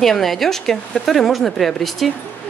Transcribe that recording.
Дневные одежки, которые можно приобрести.